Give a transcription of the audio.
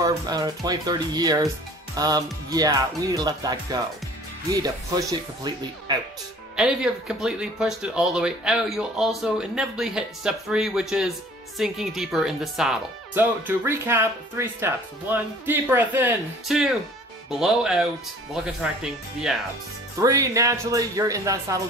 I don't know, 20, 30 years. Yeah, we need to let that go. We need to push it completely out. And if you have completely pushed it all the way out, you'll also inevitably hit step 3, which is sinking deeper in the saddle. So to recap, 3 steps. 1, deep breath in. 2, blow out while contracting the abs. 3, naturally, you're in that saddle.